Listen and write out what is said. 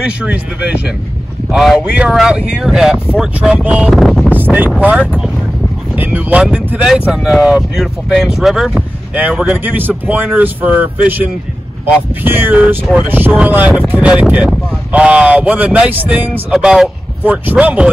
Fisheries Division. We are out here at Fort Trumbull State Park in New London today. It's on the beautiful Thames River, and we're going to give you some pointers for fishing off piers or the shoreline of Connecticut. One of the nice things about Fort Trumbull